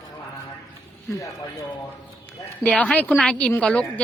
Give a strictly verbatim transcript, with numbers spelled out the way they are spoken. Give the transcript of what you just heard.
เดี๋ยวให้คุณนายอิ่มก่อนลูก